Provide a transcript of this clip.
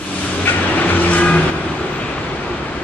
(no speech)